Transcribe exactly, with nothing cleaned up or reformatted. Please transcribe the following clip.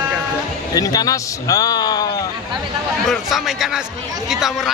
Inkanas uh, bersama Inkanas kita meraih.